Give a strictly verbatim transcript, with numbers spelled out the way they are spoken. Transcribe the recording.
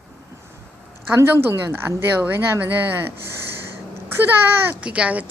감정 동요는 안 돼요. 왜냐하면은 크다, 그러니까.